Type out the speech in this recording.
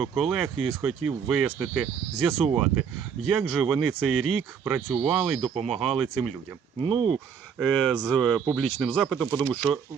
Колег і хотів вияснити, з'ясувати, як же вони цей рік працювали і допомагали цим людям. Ну, з публічним запитом, тому що